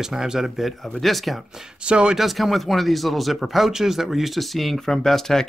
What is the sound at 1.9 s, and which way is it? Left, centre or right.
Speech, right.